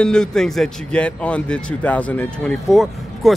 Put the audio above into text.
The new things that you get on the 2024, of course.